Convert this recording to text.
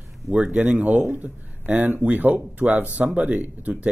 We're getting old, and we hope to have somebody to take.